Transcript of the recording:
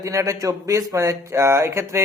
3 8 24, মানে এক্ষেত্রে।